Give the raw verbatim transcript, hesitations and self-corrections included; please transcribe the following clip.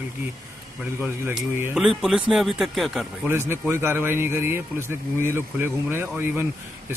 की medical college की लगी हुई है। पुलिस पुलिस ने अभी तक क्या कार्रवाई? पुलिस ने कोई कार्रवाई नहीं करी है। पुलिस ने ये लोग खुले घूम रहे हैं और इवन।